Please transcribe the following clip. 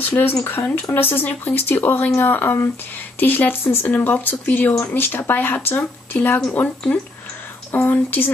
Lösen könnt. Und das sind übrigens die Ohrringe, die ich letztens in einem Raubzug-Video nicht dabei hatte. Die lagen unten und die sind